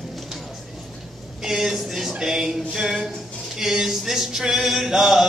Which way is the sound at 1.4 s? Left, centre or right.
Centre.